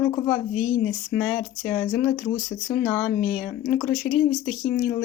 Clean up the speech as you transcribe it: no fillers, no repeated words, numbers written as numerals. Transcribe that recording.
Пророкував війни, смерть, землетруси, цунамі, ну, коротше, різні стихійні.